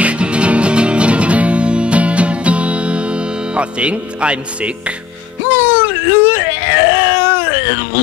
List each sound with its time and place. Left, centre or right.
0.0 s music: right
5.5 s music: right
6.3 s baby cry: right